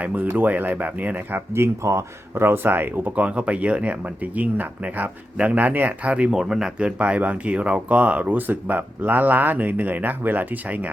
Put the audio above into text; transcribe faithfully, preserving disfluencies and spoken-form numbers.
มือด้วยอะไรแบบนี้นะครับ ยิ่งพอเราใส่อุปกรณ์เข้าไปเยอะเนี่ยมันจะยิ่งหนักนะครับ ดังนั้นเนี่ยถ้ารีโมทมันหนักเกินไปบางทีเราก็รู้สึกแบบล้าๆเหนื่อยๆนะเวลาที่ใช้งาน